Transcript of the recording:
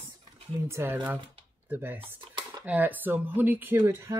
Mintero, the best. Some honey cured ham.